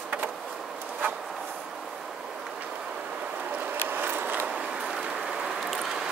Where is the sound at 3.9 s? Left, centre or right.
Right.